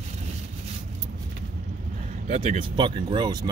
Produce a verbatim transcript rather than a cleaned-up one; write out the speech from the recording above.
That thing is fucking gross.